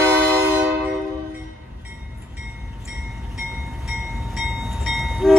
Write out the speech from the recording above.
(no speech)